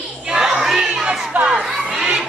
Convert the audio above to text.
Ялиночка.